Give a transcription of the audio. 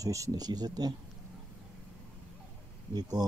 Ζωή συνεχίζεται. Λοιπόν,